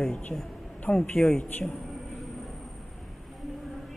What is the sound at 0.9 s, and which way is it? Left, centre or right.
Speech, left.